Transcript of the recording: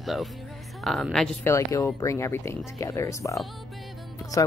loaf. And I just feel like it will bring everything together as well. So I